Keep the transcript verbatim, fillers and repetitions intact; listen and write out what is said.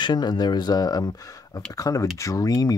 And there is a, um, a, a kind of a dreamy